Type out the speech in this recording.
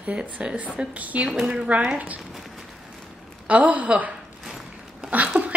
It. So it's so cute when it arrived. Oh my.